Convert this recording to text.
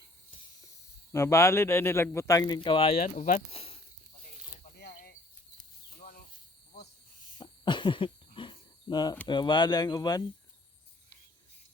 Nabali na nilagbutang ning kawayan uban. Na nabali ang uban.